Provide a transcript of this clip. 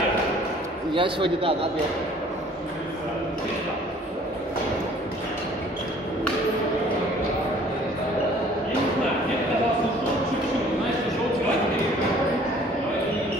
Я сегодня, да, на обед. Я не знаю, мне показалось, ушел чуть-чуть, знаешь, ушел чуть-чуть.